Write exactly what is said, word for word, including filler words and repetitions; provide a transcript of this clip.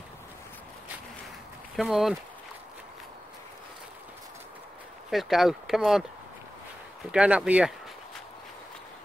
Come on. Let's go. Come on. We're going up here.